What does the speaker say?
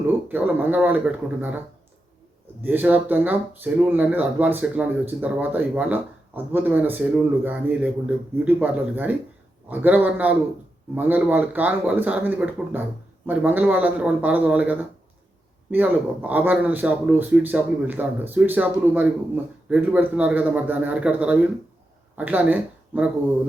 కేవలం మంగళవాళ్ళు పెట్టుకుంటున్నారా? దేశవ్యాప్తంగా సెలూన్లు అనేది అడ్వాన్స్ టెక్నాలజీ వచ్చిన తర్వాత ఇవాళ అద్భుతమైన సెలూన్లు కానీ లేకుంటే బ్యూటీ పార్లర్లు కానీ అగ్రవర్ణాలు మంగళ వాళ్ళు కాని వాళ్ళు చాలామంది పెట్టుకుంటున్నారు. మరి మంగళ వాళ్ళందరూ వాళ్ళు పారదోలాలి కదా. మీరు వాళ్ళు ఆభరణాల షాపులు, స్వీట్ షాపులు వెళ్తూ ఉంటారు. స్వీట్ షాపులు మరి రేట్లు పెడుతున్నారు కదా, మరి దాన్ని అరికడతారా వీళ్ళు? అట్లానే మనకు.